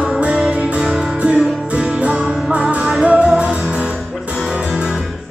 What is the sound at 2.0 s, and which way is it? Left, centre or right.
Music, right.